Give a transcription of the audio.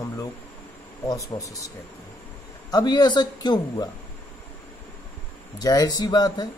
हम लोग ऑस्मोसिस कहते हैं। अब ये ऐसा क्यों हुआ? जाहिर सी बात है।